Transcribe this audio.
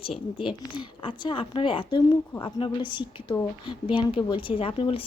যে আচ্ছা আপনারা এতই মূর্খ, আপনারা বলে শিক্ষিত। বিহানকে বলছে যে আপনি বলে।